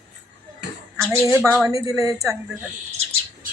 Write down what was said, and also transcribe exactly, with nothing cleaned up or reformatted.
आणि हे भावाने दिले, हे चांगले झाले.